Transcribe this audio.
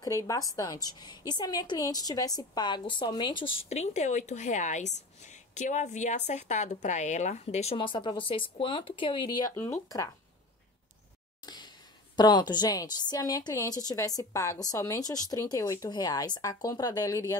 Lucrei bastante. E se a minha cliente tivesse pago somente os R$ 38 que eu havia acertado para ela, deixa eu mostrar para vocês quanto que eu iria lucrar. Pronto, gente, se a minha cliente tivesse pago somente os R$ 38, a compra dela iria